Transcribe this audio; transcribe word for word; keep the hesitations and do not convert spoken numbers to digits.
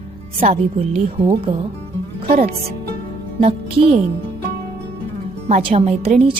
सावी बोलली, हो ग, खरंच नक्की येईन. माझ्या मैत्रिणीच्या.